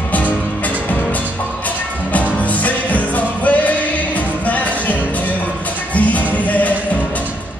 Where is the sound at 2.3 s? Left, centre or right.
Left.